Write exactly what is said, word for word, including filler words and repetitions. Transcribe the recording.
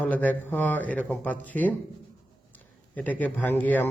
তাহলে দেখো, এরকম পাচ্ছি। এটাকে ভাঙ্গিয়ে।